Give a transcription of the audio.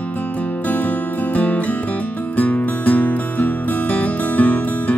(no speech)